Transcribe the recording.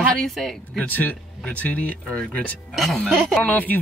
How do you say it? Gratuity or I don't know. I don't know if you've